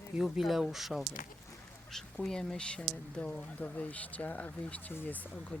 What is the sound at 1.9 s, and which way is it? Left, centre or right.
Speech, centre.